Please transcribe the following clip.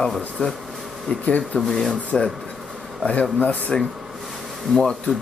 Harvested, he came to me and said, I have nothing more to